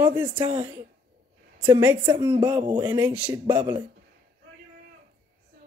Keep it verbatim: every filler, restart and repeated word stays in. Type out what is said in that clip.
All this time to make something bubble and ain't shit bubbling.